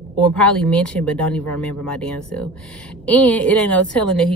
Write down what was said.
Or probably mentioned, but don't even remember my damn self. And it ain't no telling that he